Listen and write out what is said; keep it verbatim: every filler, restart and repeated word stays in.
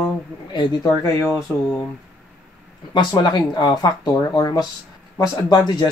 Editor kayo, so mas malaking uh, factor or mas mas advantages.